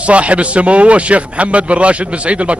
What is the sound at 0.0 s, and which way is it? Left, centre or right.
A man's voice, right.